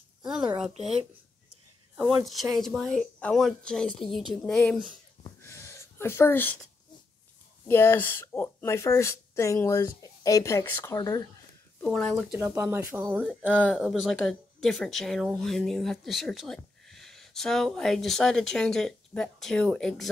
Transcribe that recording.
Another update. I wanted to change the YouTube name. My first thing was Apex Carter, but when I looked it up on my phone, it was like a different channel, and you have to search like. So I decided to change it back to